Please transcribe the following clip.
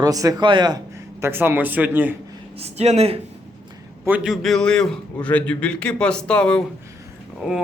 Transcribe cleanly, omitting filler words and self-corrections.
Просихає. Так само сьогодні стіни подюбілив, уже дюбільки поставив.